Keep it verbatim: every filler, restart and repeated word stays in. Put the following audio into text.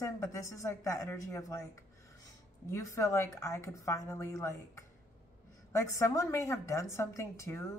But this is like that energy of like, you feel like I could finally like, like someone may have done something too.